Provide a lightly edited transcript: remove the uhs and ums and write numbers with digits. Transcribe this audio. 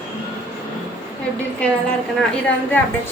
எப்படி இருக்கேன்? நல்லா இருக்கேனா? இதை வந்து அப்படியே.